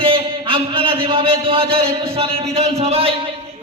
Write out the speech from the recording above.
আপনারা যেভাবে 2021 সালের বিধানসভায়।